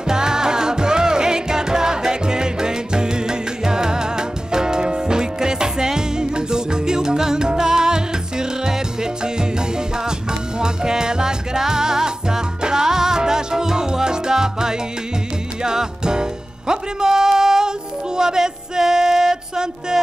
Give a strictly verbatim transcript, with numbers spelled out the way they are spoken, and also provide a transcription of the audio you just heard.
Quem cantava é quem vendia. Eu fui crescendo e o cantar se repetia com aquela graça lá das ruas da Bahia. Compre moço, A B C do Santeiro.